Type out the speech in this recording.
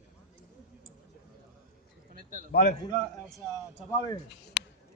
Vale, o sea, chavales.